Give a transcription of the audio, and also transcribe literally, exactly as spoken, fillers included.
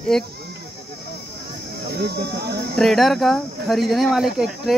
एक ट्रेडर का, खरीदने वाले के एक ट्रेड।